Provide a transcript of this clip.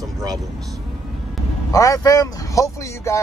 Some problems. All right, fam. Hopefully you guys.